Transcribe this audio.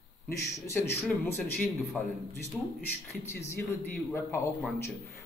Nicht, ist ja nicht schlimm, muss ja nicht jedem gefallen. Siehst du, ich kritisiere die Rapper auch manche.